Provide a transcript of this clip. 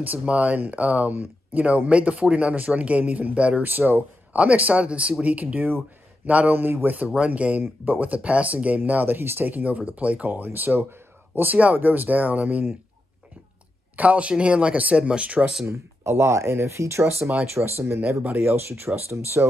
Of mine, you know, made the 49ers run game even better. So I'm excited to see what he can do, not only with the run game, but with the passing game now that he's taking over the play calling. So we'll see how it goes down. I mean, Kyle Shannahan, like I said, must trust him a lot. And if he trusts him, I trust him, and everybody else should trust him. So